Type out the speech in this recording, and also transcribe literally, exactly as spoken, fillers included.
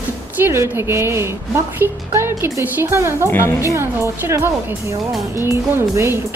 붓질을 되게 막 휘갈기듯이 하면서 음. 남기면서 칠을 하고 계세요. 이거는 왜 이렇게?